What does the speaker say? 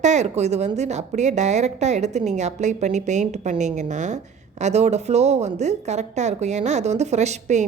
இருக்கும். இது வந்து அப்படியே டைரெக்டாக எடுத்து நீங்கள் அப்ளை பண்ணி பெயிண்ட் பண்ணிங்கன்னா அதோடய ஃப்ளோ வந்து கரெக்டாக இருக்கும். ஏன்னா அது வந்து ஃப்ரெஷ் பெயிண்ட்.